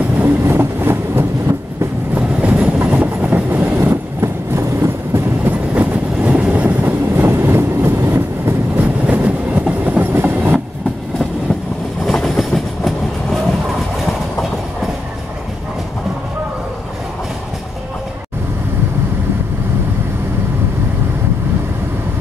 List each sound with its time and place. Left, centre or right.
0.2 s vehicle: right
2.1 s train: right
3.7 s train: right
5.4 s train: right
7.2 s vehicle: right
8.7 s train: right
12.1 s train: centre